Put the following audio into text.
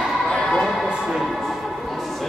Bom conselhos.